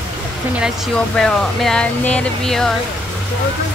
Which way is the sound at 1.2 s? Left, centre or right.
Centre.